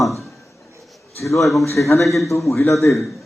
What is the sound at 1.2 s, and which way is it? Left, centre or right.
Speech, left.